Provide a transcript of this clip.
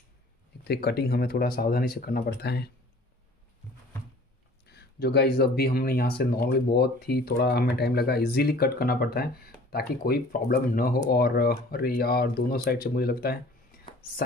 एक तो कटिंग हमें थोड़ा सावधानी से करना पड़ता है। जो गाइस अभी हमने यहाँ से नॉर्मली बहुत ही थोड़ा हमें टाइम लगा, इजीली कट करना पड़ता है ताकि कोई प्रॉब्लम न हो। और अरे यार दोनों साइड से मुझे लगता है।